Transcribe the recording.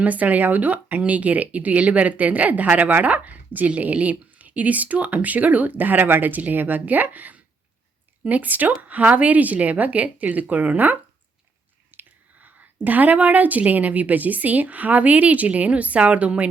ಜನ್ಮಸ್ಥಳ ಯಾವುದು? ಅಣ್ಣಿಗೆರೆ. ಇದು ಎಲ್ಲಿ ಬರುತ್ತೆ ಅಂದರೆ ಧಾರವಾಡ ಜಿಲ್ಲೆಯಲ್ಲಿ. ಇದಿಷ್ಟು ಅಂಶಗಳು ಧಾರವಾಡ ಜಿಲ್ಲೆಯ ಬಗ್ಗೆ. ನೆಕ್ಸ್ಟು ಹಾವೇರಿ ಜಿಲ್ಲೆಯ ಬಗ್ಗೆ ತಿಳಿದುಕೊಳ್ಳೋಣ. ಧಾರವಾಡ ಜಿಲ್ಲೆಯನ್ನು ವಿಭಜಿಸಿ ಹಾವೇರಿ ಜಿಲ್ಲೆಯನ್ನು 1900.